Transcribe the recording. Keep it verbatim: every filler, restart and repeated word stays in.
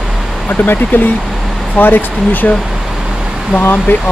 Automatically fire extinguisher वहाँ पे।